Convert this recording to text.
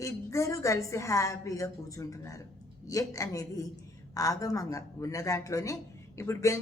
ఇద్దరు కలిసి హ్యాపీగా కూర్చుంటున్నారు. ఎట్ అనేది ఆగమంగా ఉన్న దాంట్లోనే ఇప్పుడు.